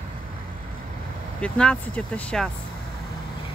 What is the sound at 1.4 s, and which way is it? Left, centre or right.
Speech, centre.